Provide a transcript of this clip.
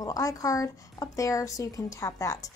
Little iCard up there so you can tap that.